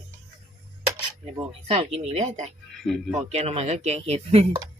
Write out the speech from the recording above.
ได้บอกให้เช้ากินอีกแล้วจ้ะ พอแกงหน่อไม้กับแกงเห็ด